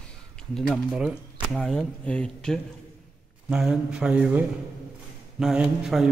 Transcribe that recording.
എന്റെ നമ്പർ 989595.